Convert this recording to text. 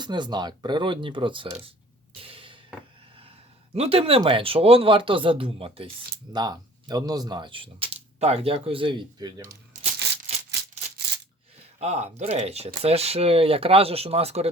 Не знак, природній процес. Ну, тим не менш, ООН варто задуматись. Да, однозначно. Так, дякую за відповіді. А, до речі, це ж якраз же ж у нас.